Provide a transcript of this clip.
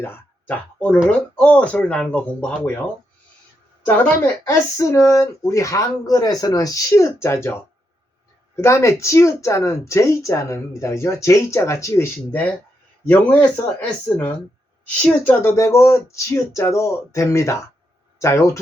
자, 오늘은 어 소리 나는 거 공부하고요. 자, 그 다음에 S는 우리 한글에서는 시읒자죠. 그 다음에 지읒자는 J자는입니다. 그죠? J자가 지읒인데 영어에서 S는 시읒자도 되고 지읒자도 됩니다. 자, 요 두